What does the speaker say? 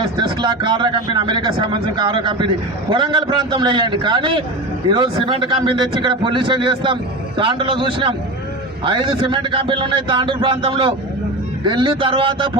Tesla కార్ల company, America సంబంధించిన car company Kodangal ప్రాంతంలో వేయండి. కానీ ఈరోజు సిమెంట్ కంపెనీ తెచ్చి ఇక్కడ పొల్యూషన్ చేస్తాం. తాండూరులో చూసినాం, 5 సిమెంట్ కంపెనీలు ఉన్నాయి తాండూరు ప్రాంతంలో. ఢిల్లీ తర్వాత.